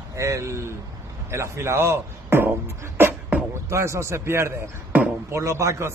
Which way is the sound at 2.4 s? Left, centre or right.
Right.